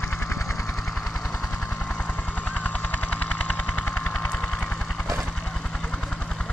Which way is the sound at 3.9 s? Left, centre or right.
Centre.